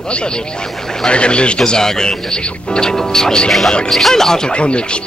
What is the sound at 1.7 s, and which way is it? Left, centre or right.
Speech, left.